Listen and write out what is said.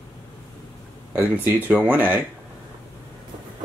As you can see, 201A.